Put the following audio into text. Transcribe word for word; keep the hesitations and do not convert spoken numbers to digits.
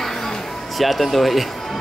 其他灯都会。